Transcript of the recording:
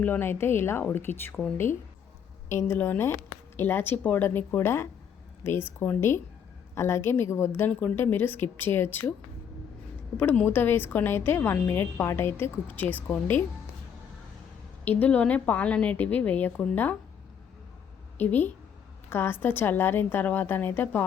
లోనైతే ఇలా ఉడికించుకోండి. ఇందులోనే ఇలాచీ పౌడర్ని కూడా వేసుకోండి. అలాగే మీకు వద్దనుకుంటే మీరు స్కిప్ చేయొచ్చు. ఇప్పుడు మూత వేసుకొని అయితే 1 మినిట్ పాటు అయితే కుక్ చేసుకోండి. ఇందులోనే పాలు అనేటివి వేయకుండా ఇవి కాస్త చల్లారిన తర్వాతనైతే.